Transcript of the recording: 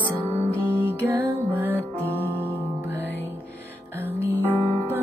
Sandigang matibay ang iyong.